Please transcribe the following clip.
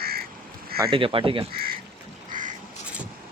पाठी घ्या, पाठी घ्या.